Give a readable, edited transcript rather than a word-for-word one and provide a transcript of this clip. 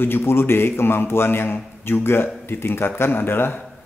70D, kemampuan yang juga ditingkatkan adalah